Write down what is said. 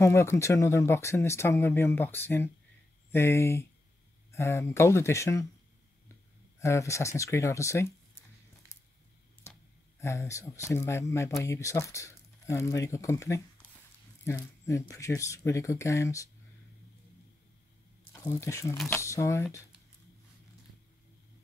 And welcome to another unboxing. This time I'm going to be unboxing the Gold Edition of Assassin's Creed Odyssey. It's obviously made by Ubisoft, really good company. You know, they produce really good games. Gold Edition on the side.